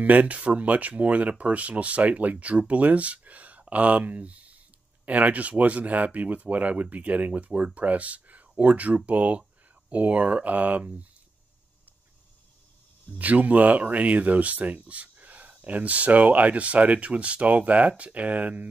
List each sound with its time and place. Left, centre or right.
0.0 s speech: right
13.2 s speech: right